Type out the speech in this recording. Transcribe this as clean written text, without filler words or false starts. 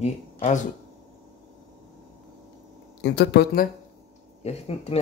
De azul. Então pronto, né? E assim termina.